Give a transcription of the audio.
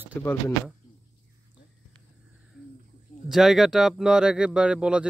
বুঝতে পারবেন না। জায়গাটা আপনার একেবারে বলা।